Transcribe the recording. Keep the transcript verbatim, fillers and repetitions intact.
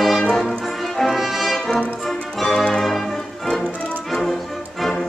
(no speech)